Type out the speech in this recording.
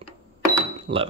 11.